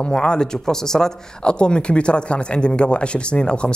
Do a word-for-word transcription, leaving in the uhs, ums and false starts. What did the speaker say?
معالج و processor ات أقوى من كمبيوترات كانت عندي من قبل عشر سنين أو خمس.